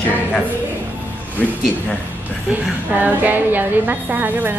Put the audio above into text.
Ha. Ricky ha. Rồi, ok, bây giờ đi massage các bạn.